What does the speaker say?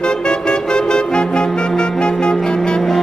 (no speech)